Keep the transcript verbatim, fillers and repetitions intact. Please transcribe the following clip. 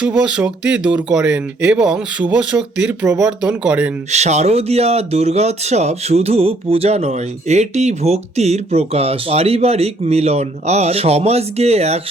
শক্তি দূর করেন এবং শুভ শক্তির প্রবর্তন করেন। শারদীয়া দুর্গোৎসব শুধু পূজা নয়, এটি ভক্তির প্রকাশ, পারিবারিক মিলন আর সমাজকে এক।